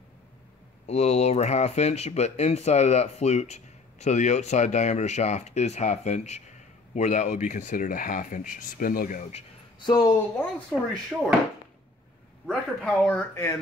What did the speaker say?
A little over half inch, but inside of that flute to the outside diameter shaft is half inch, where that would be considered a half inch spindle gouge. So long story short, Wrecker Power and